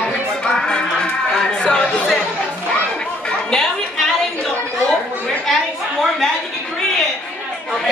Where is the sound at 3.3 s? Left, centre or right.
Centre.